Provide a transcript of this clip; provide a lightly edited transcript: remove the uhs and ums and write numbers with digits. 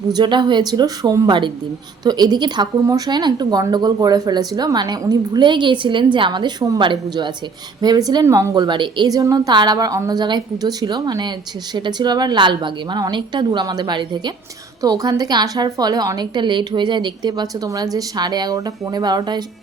পুজোটা হয়েছিল সোমবারের দিন। তো এদিকে ঠাকুরমশাই না একটু গন্ডগোল করে ফেলেছিল, মানে উনি ভুলেই গিয়েছিলেন যে আমাদের সোমবারে পুজো আছে, ভেবেছিলেন মঙ্গলবারে। এই জন্য তার আবার অন্য জায়গায় পুজো ছিল, মানে সেটা ছিল আবার লালবাগে, মানে অনেকটা দূর আমাদের বাড়ি থেকে। তো ওখান থেকে আসার ফলে অনেকটা লেট হয়ে যায়। দেখতে পাচ্ছ তোমরা যে 11:30 11:45টায়।